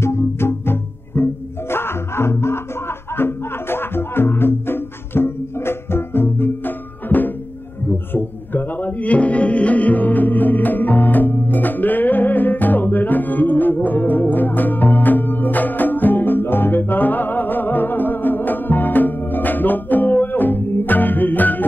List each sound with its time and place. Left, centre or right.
0.0 s music: left